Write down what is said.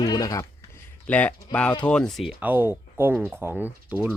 นะครับ และบ่าวโทนสิเอากรงของตู